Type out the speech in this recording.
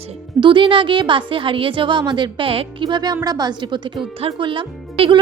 দুদিন আগে বাসে হারিয়ে যাওয়া আমাদের ব্যাগ কিভাবে আমরা বাস ডিপো থেকে উদ্ধার করলাম, এগুলো।